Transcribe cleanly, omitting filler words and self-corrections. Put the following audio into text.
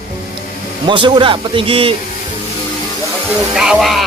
Mosok udah petinggi. Kawan.